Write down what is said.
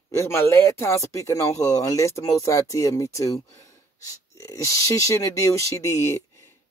This is my last time speaking on her, unless the Most High tell me to. She shouldn't have did what she did.